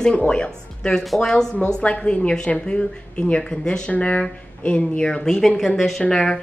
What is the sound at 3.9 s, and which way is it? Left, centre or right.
A woman's voice, left.